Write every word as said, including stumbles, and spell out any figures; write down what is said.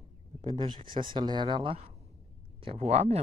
Dependendo do jeito que você acelera, ela quer voar mesmo.